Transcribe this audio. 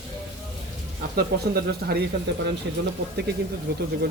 আপনার পছন্দের ড্রেসটা হারিয়ে ফেলতে পারেন, সেজন্য প্রত্যেকে কিন্তু দ্রুত যোগাযোগ।